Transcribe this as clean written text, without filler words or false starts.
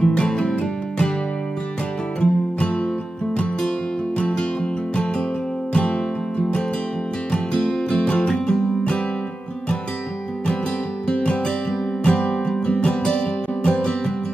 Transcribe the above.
(no speech)